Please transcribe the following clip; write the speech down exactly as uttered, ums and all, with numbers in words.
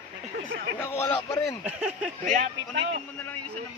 Naku, wala pa rin. Kaya Punitin mo na lang yung isa.